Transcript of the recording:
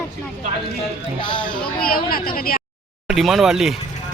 बघू येऊ ना आता कधी. डिमांड वाढली.